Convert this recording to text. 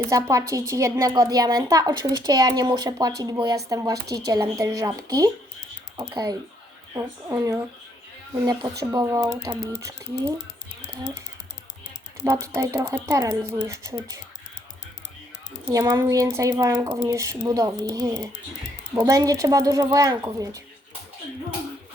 Zapłacić jednego diamenta. Oczywiście ja nie muszę płacić, bo jestem właścicielem tej żabki. Okej. O nie. Będę potrzebował tabliczki też. Trzeba tutaj trochę teren zniszczyć. Ja mam więcej wojanków niż budowli. Bo będzie trzeba dużo wojanków mieć.